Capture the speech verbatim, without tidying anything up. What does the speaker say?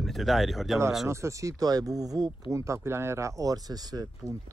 Dai, ricordiamo. Allora, il nostro sito è w w w punto aquilanera horses punto.